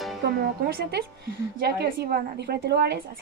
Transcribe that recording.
Como comerciantes, ya que así van a diferentes lugares.